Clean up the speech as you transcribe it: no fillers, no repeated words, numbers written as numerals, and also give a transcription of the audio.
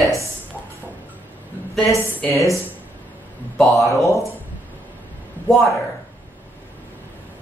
This is bottled water.